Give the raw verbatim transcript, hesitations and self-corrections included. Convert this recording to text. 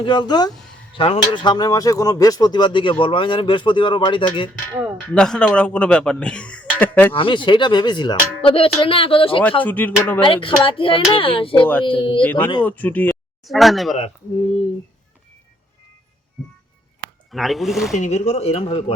কি বলতো, শ্যামসুন্দর সামনের মাসে কোনো বৃহস্পতিবার দিকে বলবো, আমি জানি বৃহস্পতিবারও বাড়ি থাকে। না না, ওরকম কোনো ব্যাপার নেই। আমি সেইটা ভেবেছিলাম। ও ভেবেছিল না তো সে খাওয়া- আমার ছুটির কোনো আরে খাওয়াতে হয় না, সে ও আচ্ছা, ইয়ে যেদিন ও ছুটি ছাড়া নেই এবার আর। হুম। নাড়ি বুড়িগুলো টেনে বের করো, এরম ভাবে।